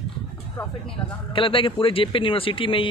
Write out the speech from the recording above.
Profit नहीं लगा हम लोग। क्या लगता है कि पूरे जेपी यूनिवर्सिटी में?